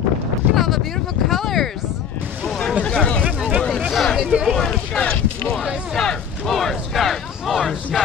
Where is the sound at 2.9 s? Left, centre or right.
Centre.